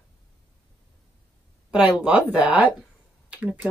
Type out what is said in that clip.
But I love that. I'm gonna peel